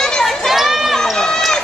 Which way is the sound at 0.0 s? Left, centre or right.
Centre.